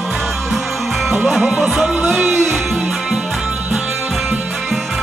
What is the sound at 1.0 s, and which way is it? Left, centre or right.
Music, centre.